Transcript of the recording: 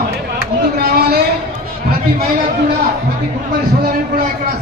ముందుకు రావాలి. ప్రతి మహిళకు కూడా, ప్రతి కుమ్మరి సోదరుని కూడా ఇక్కడ.